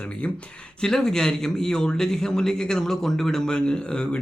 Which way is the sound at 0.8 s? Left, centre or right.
Centre.